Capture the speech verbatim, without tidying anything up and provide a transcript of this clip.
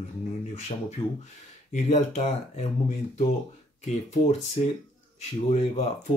non ne usciamo più. In realtà è un momento che forse ci voleva,